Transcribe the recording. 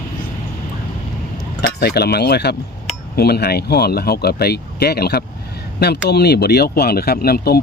ตักใส่กะละมังไว้ครับ หื้อมันหายฮ้อนแล้วเฮาก็ไปแกะกั๋นครับ น้ำต้มนี่บ่ดีเอาขว้างเด้อครับ น้ำต้ม